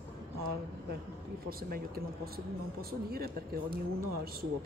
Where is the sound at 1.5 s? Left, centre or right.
Right.